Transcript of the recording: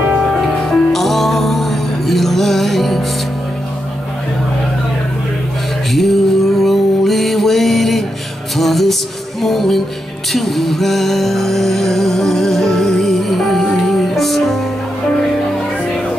All your life, you were only waiting for this moment to rise.